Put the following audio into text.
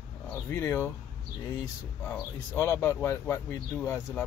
Video is it's all about what we do as the.